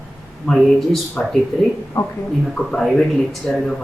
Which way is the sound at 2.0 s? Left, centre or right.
Left.